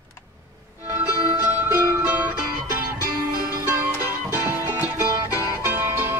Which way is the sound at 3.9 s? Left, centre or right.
Right.